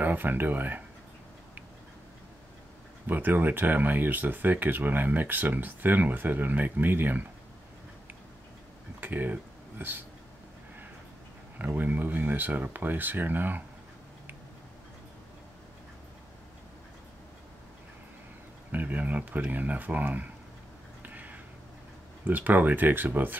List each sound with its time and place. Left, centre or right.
0.0 s speech: right
3.1 s speech: right
9.0 s speech: right
11.5 s speech: right
18.7 s speech: right
21.0 s a sound: right
22.2 s speech: right